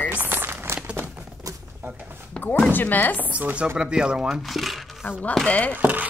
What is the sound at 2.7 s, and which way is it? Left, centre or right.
Speech, left.